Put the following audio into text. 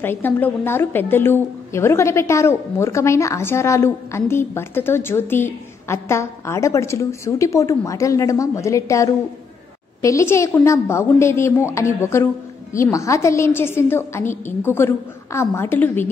ప్రయత్నంలో ఉన్నారు పెద్దలు. ఎవరు కనిపెట్టారో మూర్ఖమైన ఆచారాలు అంది భర్తతో జ్యోతి. అత్త ఆడపడుచులు సూటిపోటు మాటల నడుమ మొదలెట్టారు. పెళ్లి చేయకున్నా బాగుండేదేమో అని ఒకరు, ఈ మహాతల్లేం చేసిందో అని ఇంకొకరు. ఆ మాటలు విని.